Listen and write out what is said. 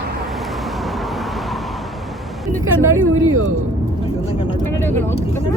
കണ്ണാടി ഊരിയോ? കണ്ണാടി വെക്കണോ?